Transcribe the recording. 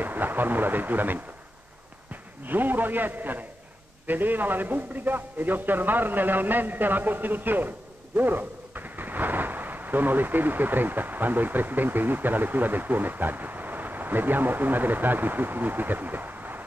La formula del giuramento. Giuro di essere fedele alla Repubblica e di osservarne lealmente la Costituzione. Giuro. Sono le 16:30 quando il Presidente inizia la lettura del suo messaggio. Ne diamo una delle frasi più significative.